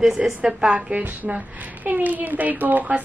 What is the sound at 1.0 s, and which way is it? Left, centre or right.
A woman's voice, right.